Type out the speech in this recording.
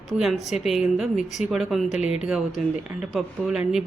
పప్పు ఎంతసేపు వేగిందో మిక్సీ కూడా కొంత లేటుగా అవుతుంది. అంటే పప్పులు అన్నీ.